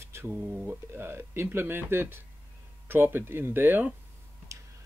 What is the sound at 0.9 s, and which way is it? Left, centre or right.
Speech, right.